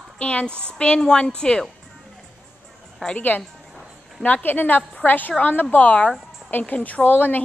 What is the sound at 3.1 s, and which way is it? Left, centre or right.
A woman's voice, left.